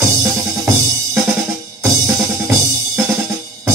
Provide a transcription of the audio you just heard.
(no speech)